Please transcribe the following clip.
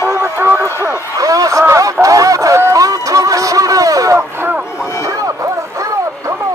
Move it through the chute. Cross both pads and move to the chute area. Get up, honey, get up, come on.